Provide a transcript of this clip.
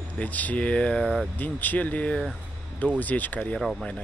Deci, din cele 20 care erau mai înainte,